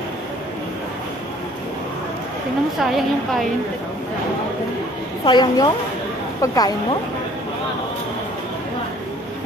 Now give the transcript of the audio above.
Tingnan mo, sayang yung kain. Sayang yung pagkain mo?